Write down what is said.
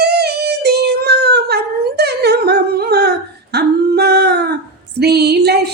ఇది మా వందనమమ్మ అమ్మా శ్రీలక్ష్మి.